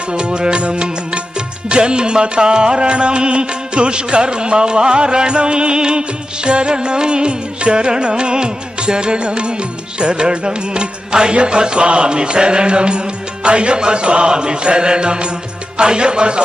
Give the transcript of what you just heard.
తోరణం జన్మతారణం దుష్కర్మ వారణం శరణం శరణం శరణం శరణం. అయ్యప్ప స్వామి శరణం, అయ్యప్ప స్వామి శరణం, అయ్యప్ప.